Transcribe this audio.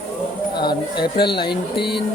April 19.